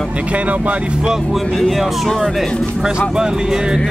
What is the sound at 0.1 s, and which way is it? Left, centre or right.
Speech, right.